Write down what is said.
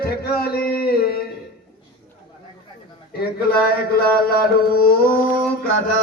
ઠેકાલી એકલા એકલા લાડુ કાઢા.